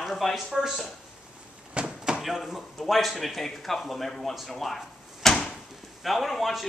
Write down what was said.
Or vice versa. You know, the wife's going to take a couple of them every once in a while. Now, what I want you